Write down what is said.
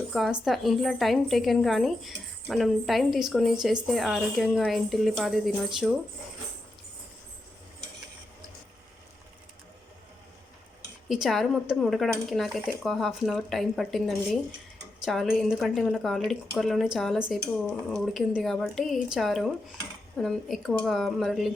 కాస్త ఇంట్లో time taken కానీ మనం టైం తీసుకొని చేస్తే ఆరోగ్యంగా ఇంటిల్లి పాది తినొచ్చు. ఈ చారు మొత్తం ఉడకడానికి నాకైతే ఒక half an hour time పట్టిందండి. చాలు, ఎందుకంటే మనకు ఆల్రెడీ కుక్కర్లోనే చాలాసేపు ఉడికింది కాబట్టి చారు మనం ఎక్కువగా.